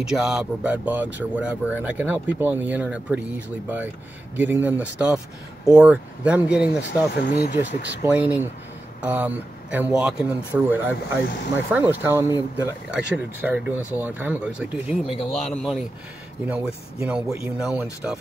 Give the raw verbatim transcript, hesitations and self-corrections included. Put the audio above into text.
Job or bed bugs or whatever, and I can help people on the internet pretty easily by getting them the stuff, or them getting the stuff and me just explaining um, and walking them through it. I've, I, my friend was telling me that I, I should have started doing this a long time ago. He's like, dude, you can make a lot of money, you know, with, you know, what you know and stuff.